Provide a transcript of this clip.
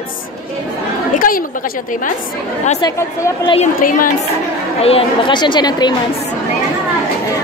Ikaw yung magbakasyon 3 months? Ah, saya pala yung 3 months. Ayan, bakasyon siya ng 3 months.